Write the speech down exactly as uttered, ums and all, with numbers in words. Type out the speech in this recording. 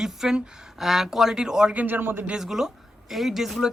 Different কোয়ালিটির অর্গেঞ্জার মধ্যে ড্রেসগুলো, এই ড্রেসগুলো।